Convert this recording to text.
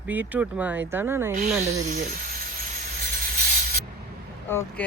Beetroot மாதிரி தானே, நான் என்னன்னு தெரியல. ஓகே.